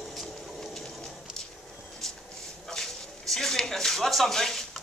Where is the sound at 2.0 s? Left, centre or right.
Centre.